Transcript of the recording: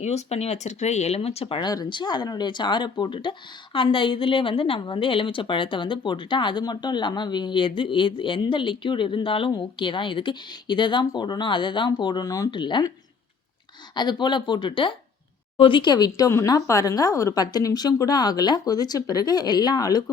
Use பண்ணி வச்சுருக்கிற எலுமிச்சை பழம் இருந்துச்சு. அதனுடைய சாறை போட்டுட்டு அந்த இதிலே வந்து நம்ம வந்து எலுமிச்சை பழத்தை வந்து போட்டுட்டு, அது மட்டும் இல்லாமல் எது எது எந்த லிக்யூட் இருந்தாலும் ஓகே தான். இதுக்கு இதை தான் போடணும் அதை தான் போடணுன்ட்டு இல்லை. அது போல் போட்டுட்டு கொதிக்க விட்டோம்னா பாருங்கள், ஒரு 10 நிமிஷம் கூட ஆகலை. கொதித்த பிறகு எல்லா அழுக்கும்.